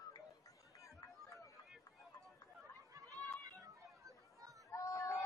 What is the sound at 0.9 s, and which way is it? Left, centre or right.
Chatter, left.